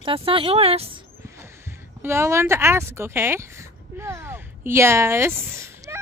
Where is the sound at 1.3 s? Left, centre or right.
Centre.